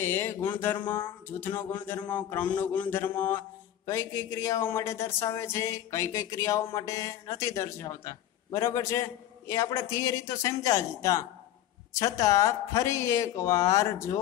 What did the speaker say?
ગુણધર્મ, જૂથનો ગુણધર્મ, ક્રમનો ગુણધર્મ કઈ કઈ ક્રિયાઓ માટે દર્શાવે છે, કઈ કઈ ક્રિયાઓ માટે નથી દર્શાવતા, બરાબર છે? એ આપણે થિયરી તો સમજ્યા જ હતા, છતાં ફરી એકવાર જો.